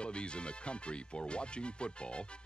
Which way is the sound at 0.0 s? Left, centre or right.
Left.